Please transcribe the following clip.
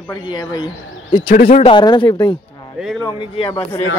पर किया है भाई। ये छोटे छोटे डाल रहे हैं ना सही बताई। एक लॉन्ग नहीं किया बस और एक।